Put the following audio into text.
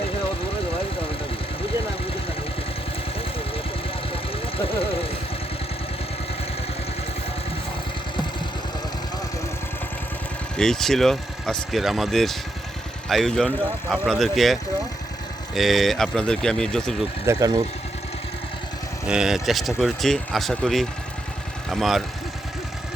এই ছিল আজকের আমাদের আয়োজন। আপনাদেরকে আমি যতটুকু দেখানোর চেষ্টা করেছি, আশা করি আমার।